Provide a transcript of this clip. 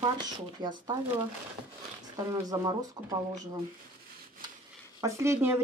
Фарш вот я оставила, остальное в заморозку положила. Последнее